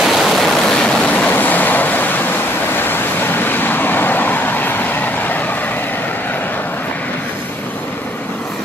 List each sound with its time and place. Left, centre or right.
0.0 s a sound: centre
1.0 s waves: left
2.8 s vehicle: left